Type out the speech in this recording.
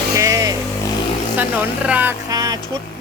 เค สนนราคาชุด